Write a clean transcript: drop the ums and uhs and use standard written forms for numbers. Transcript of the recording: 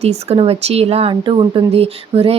తీసుకుని వచ్చి ఇలా అంటూ ఉంటుంది. ఒరే.